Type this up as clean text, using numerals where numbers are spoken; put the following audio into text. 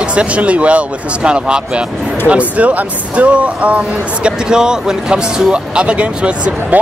Exceptionally well with this kind of hardware. I'm still skeptical when it comes to other games where it's more.